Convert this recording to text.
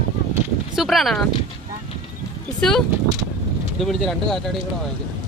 സൂപ്പറാണോ ഇസു? ഇത് പിടിച്ച് രണ്ട് കാറ്റാടിയും കൂടെ വാങ്ങിക്കും.